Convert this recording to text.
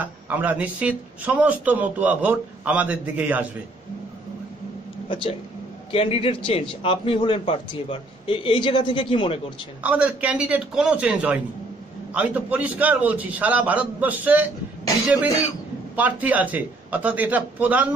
আমরা নিশ্চিত সমস্ত মতুয়া ভোট আমাদের দিকেই আসবে। আচ্ছা, ক্যান্ডিডেট চেঞ্জ, আপনি হলেন প্রার্থী এবার, এই জায়গা থেকে কি মনে করছেন? আমাদের ক্যান্ডিডেট কোনো চেঞ্জ হয়নি। আমি তো পরিষ্কার বলছি, সারা ভারতবর্ষে বিজেপিরই প্রার্থী আছে, অর্থাৎ এটা প্রধান।